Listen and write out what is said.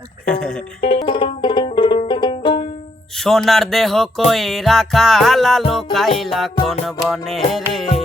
সোনার দেহ কই রাখা লালো কাইলা কোন বনে রে।